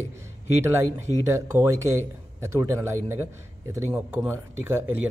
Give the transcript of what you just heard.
Heater line, heater කෝ එකේ ඇතුළට යන ලයින් එක. එතනින් ඔක්කොම ටික එළියට.